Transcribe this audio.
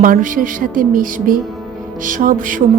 মানুষের সাথে মিশবে, সব সময়।